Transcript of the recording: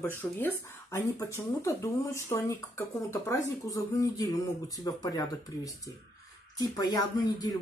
Большой вес, они почему-то думают, что они к какому-то празднику за одну неделю могут себя в порядок привести. Типа я одну неделю.